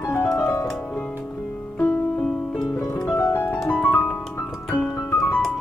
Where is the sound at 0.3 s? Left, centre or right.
Left.